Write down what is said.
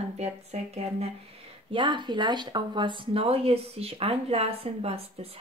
Man wird sehr gerne, ja, vielleicht auf was Neues sich einlassen, was das